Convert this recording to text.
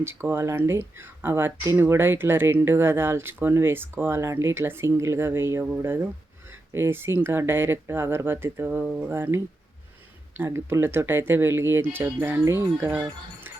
వెలిగించుకోవాలండి. ఆ వత్తిని కూడా ఇట్లా రెండుగా దాల్చుకొని వేసుకోవాలండి. ఇట్లా సింగిల్గా వేయకూడదు. వేసి ఇంకా డైరెక్ట్ అగరబత్తితో కానీ అగ్గిపుల్లతో అయితే వెలిగించొద్దండి. ఇంకా.